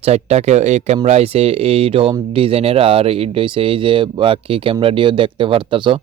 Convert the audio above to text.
চারটা এই ক্যামেরা আইছে এইরকম ডিজাইনের। আর এটা হইছে এই যে বাকি ক্যামেরা দিয়েও দেখতে পারতাছো।